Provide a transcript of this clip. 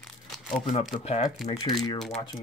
Open up the pack. Make sure you're watching.